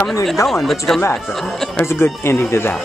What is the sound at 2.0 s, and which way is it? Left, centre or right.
Speech, left.